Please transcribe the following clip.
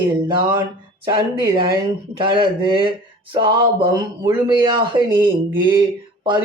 தான் சந்திரன் தனது சாபம் முழுமையாக நீங்கி.